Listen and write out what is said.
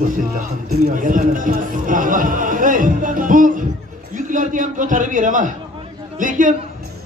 Bo'lsin ilohim, dunyoga tanilsin. Rahmat. Ey, bu yuklarni ham ko'tarib beraman. Lekin.